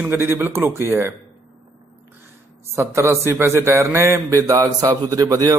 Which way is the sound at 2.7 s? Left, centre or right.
Right.